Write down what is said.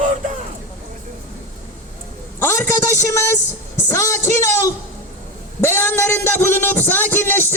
Arkadaşımız sakin ol beyanlarında bulunup sakinleştir.